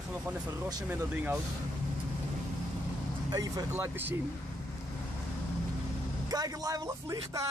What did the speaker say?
Gaan we gewoon even rossen met dat ding ook. Even laten zien. Kijk, het lijkt wel een vliegtuig.